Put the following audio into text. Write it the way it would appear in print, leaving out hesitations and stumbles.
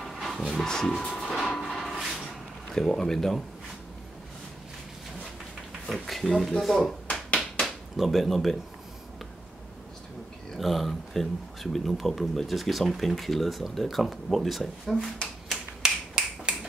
Let's see. Can walk up and down. Okay, let's see. Not bad, not bad. Still okay. Can, should be no problem, but just give some painkillers. Then come, walk this side. Yeah.